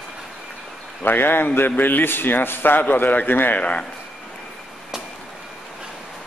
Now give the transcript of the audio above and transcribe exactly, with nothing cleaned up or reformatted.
La grande e bellissima statua della Chimera.